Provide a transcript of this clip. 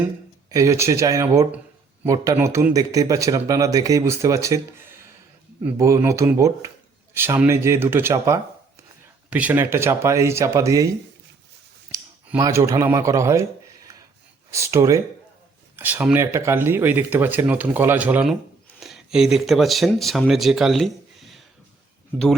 এই হচ্ছে China boat. বোটটা নতুন, দেখতেই পাচ্ছেন আপনারা, দেখেই বুঝতে পারছেন নতুন বোট। সামনে যে দুটো চাপা, পিছনে একটা চাপা, এই চাপা দিয়েই মাছ ওঠানামা করা হয় স্টোরে। সামনে একটা কাল্লি, ওই দেখতে পাচ্ছেন নতুন কলা ঝোলানো। এই দেখতে পাচ্ছেন সামনে যে কাল্লি 2।